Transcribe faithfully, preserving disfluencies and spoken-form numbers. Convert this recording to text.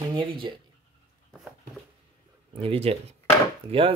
Nie widzieli. Nie wiedzieli. Gwiazdy.